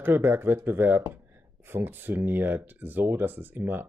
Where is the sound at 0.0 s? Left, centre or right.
Right.